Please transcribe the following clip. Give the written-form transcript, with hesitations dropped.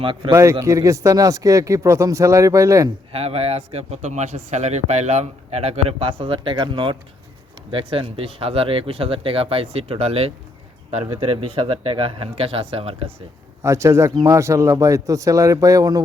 ভাই, কিরগিজস্তানে আজকে কি প্রথম স্যালারি পাইলেন? হ্যাঁ ভাই, আজকে প্রথম মাসের স্যালারি পাইলাম। এটা করে 5,000 টাকার নোট দেখছেন, 20,000 21,000 টাকা পাইছি টোটালে। তার ভিতরে 20,000 টাকা হ্যান্ড ক্যাশ আছে আমার কাছে। আচ্ছা যাক, মাশাআল্লাহ ভাই, তো স্যালারি পাই।